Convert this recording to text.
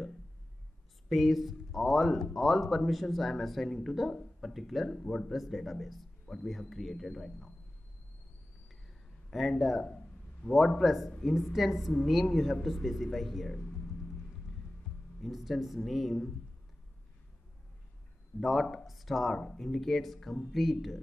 Space all permissions I am assigning to the particular WordPress database what we have created right now. And WordPress instance name you have to specify here. Instance name dot star indicates complete.